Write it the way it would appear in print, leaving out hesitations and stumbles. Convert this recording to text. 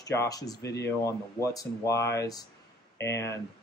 Josh's video on the what's and whys and